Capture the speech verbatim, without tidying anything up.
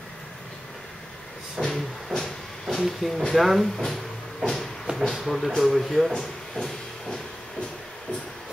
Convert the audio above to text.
So key thing done. Just hold it over here.